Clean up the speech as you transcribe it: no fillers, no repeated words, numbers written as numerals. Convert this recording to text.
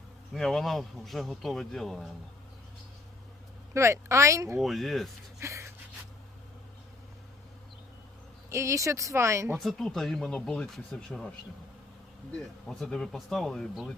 Ні, вона вже готове діло, наверное. Давай, ein О, есть. И еще zwei. Оце тут именно болить після вчорашнього. Де? Оце де ви поставили, і болить.